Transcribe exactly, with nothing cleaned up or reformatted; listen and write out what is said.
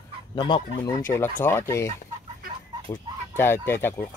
Nó mà cũng muốn chơi là chó thì cha cha cha.